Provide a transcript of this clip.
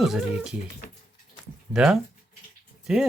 Юзер який. Да? Ти?